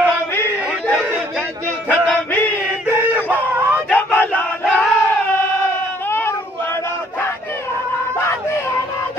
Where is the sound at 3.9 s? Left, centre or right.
Left.